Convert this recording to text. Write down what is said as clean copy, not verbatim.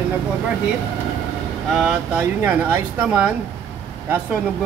Nag-overheat. At yun nga, naayos naman. Kaso nung